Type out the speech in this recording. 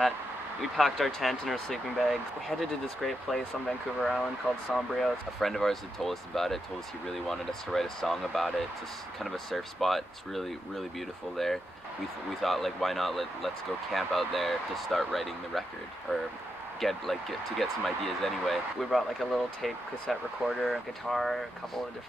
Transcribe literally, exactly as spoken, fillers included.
We packed our tent and our sleeping bags. We headed to this great place on Vancouver Island called Sombrio. A friend of ours had told us about it, told us he really wanted us to write a song about it. It's a, kind of a surf spot. It's really, really beautiful there. We, th we thought, like, why not let, let's go camp out there to start writing the record, or get like get to get some ideas anyway. We brought like a little tape cassette recorder, a guitar, a couple of different